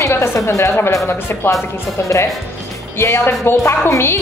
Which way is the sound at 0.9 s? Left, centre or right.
Left.